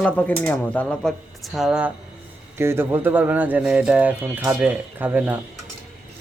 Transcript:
আল্লাহ পাকের নিয়ামত, আল্লাহ পাক ছাড়া কেউই তো বলতে পারবে না যে না এটা এখন খাবে খাবে না।